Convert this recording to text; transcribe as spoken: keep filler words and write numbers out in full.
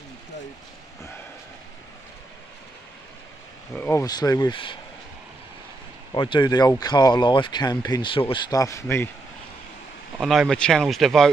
But obviously with I do the old car life camping sort of stuff. Me, I know my channel's devoted.